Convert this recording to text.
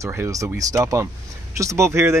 Or hills that we stop on. Just above here then.